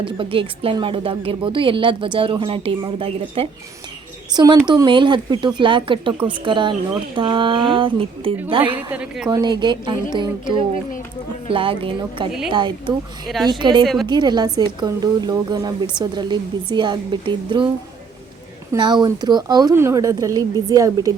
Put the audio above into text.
ಅದ್ರ ಬಗ್ಗೆ ಎಕ್ಸ್ಪ್ಲೈನ್ ಮಾಡೋದಾಗಿರ್ಬೋದು, ಎಲ್ಲ ಧ್ವಜಾರೋಹಣ ಟೀಮ್ ಅವ್ರದ್ದಾಗಿರುತ್ತೆ. ಸುಮಂತು ಮೇಲ್ ಹತ್ಬಿಟ್ಟು ಫ್ಲ್ಯಾಗ್ ಕಟ್ಟೋಕ್ಕೋಸ್ಕರ ನೋಡ್ತಾ ನಿಂತಿದ್ದ. ಕೊನೆಗೆ ಅಂತೂ ಇಂತೂ ಫ್ಲ್ಯಾಗ್ ಏನೋ ಕಟ್ಟಾಯಿತು. ಈ ಕಡೆ ಹುಡುಗಿರೆಲ್ಲ ಸೇರಿಕೊಂಡು ಲೋಗೋನ ಬಿಡಿಸೋದ್ರಲ್ಲಿ ಬ್ಯುಸಿ ಆಗಿಬಿಟ್ಟಿದ್ರು. ನಾವಂತೂ ಅವರು ನೋಡೋದ್ರಲ್ಲಿ ಬ್ಯುಸಿ ಆಗಿಬಿಟ್ಟಿದ್ವಿ.